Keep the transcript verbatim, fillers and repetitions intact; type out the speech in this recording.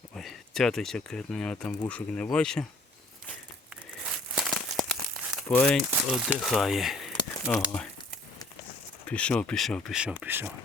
Ой, цяточок на нього там вушок не бачу. Парень віддихає. Ого. Пішов, пішов, пішов, пішов.